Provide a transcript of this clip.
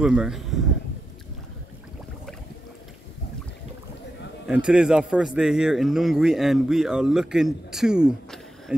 Swimmer. And today is our first day here in Nungwi, and we are looking to